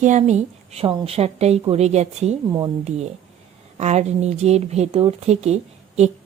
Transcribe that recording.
আমি সংসারটাই করে গেছি মন দিয়ে, আর নিজের ভেতর থেকে।